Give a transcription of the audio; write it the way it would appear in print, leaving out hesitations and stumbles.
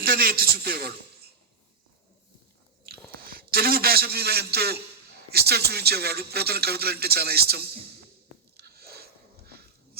వెంటనే ఎత్తి చూపేవాడు. తెలుగు భాష మీద ఎంతో ఇష్టం చూపించేవాడు. పోతన కవితలు అంటే చాలా ఇష్టం.